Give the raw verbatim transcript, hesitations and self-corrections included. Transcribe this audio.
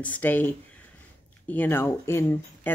Stay, you know, in at